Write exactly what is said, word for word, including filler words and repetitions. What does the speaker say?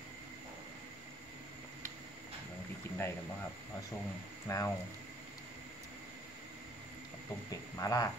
ลองที่กินได้กันบ้างครับเอาชงนาว ต้มเป็ดมาล่า